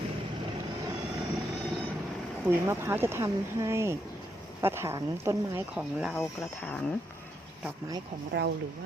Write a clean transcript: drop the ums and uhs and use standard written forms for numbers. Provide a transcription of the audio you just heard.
ขุยมะพร้าวจะทำให้ กระถางต้นไม้ของเรากระถาง ดอกไม้ของเราหรือว่า